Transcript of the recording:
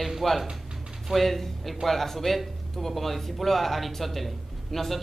El cual a su vez tuvo como discípulo a Aristóteles. Nosotros.